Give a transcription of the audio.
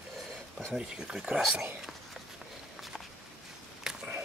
Посмотрите, какой красный.